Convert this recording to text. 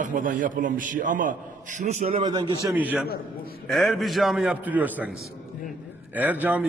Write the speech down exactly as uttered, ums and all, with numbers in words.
Bırakmadan yapılan bir şey ama şunu söylemeden geçemeyeceğim. Eğer bir cami yaptırıyorsanız, eğer cami